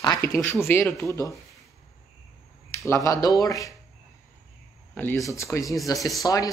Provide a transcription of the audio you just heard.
Ah, aqui tem um chuveiro, tudo, ó. Lavador. Ali as outras coisinhas, os acessórios.